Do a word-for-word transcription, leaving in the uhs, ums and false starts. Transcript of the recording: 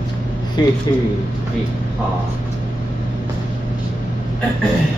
Hee hee hee ha.